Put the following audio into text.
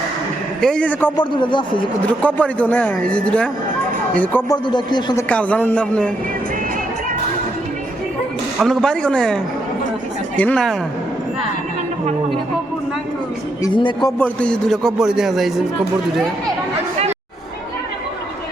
এই যে কব্বর দুটো যাচ্ছে, যে দুটো কব্বরই তো না, এই যে দুটা, এই যে কব্বর দুটা কি আসলে কার জানেন না আপনি? আপনাকে বাড়ি কোনে? এন না? এই জন্য কব্বর তো, এই যে দুটো কব্বরই দেখা যায়, এই যে কব্বর দুটো।